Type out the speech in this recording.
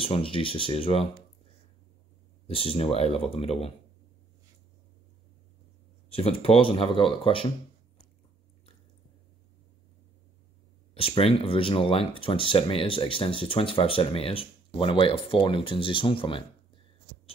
This one's GCSE as well. This is new at A level, the middle one. So if you want to pause and have a go at the question. A spring of original length 20 centimetres extends to 25 centimetres when a weight of 4 newtons is hung from it.